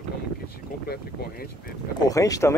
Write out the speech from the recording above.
Um kit completo de corrente dele também. Corrente também?